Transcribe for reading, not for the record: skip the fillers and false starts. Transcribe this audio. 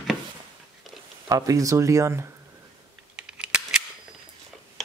Abisolieren.